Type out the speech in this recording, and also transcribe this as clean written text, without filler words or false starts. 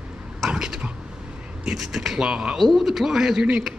I don't get the ball. It's the claw. Oh, the claw has your neck.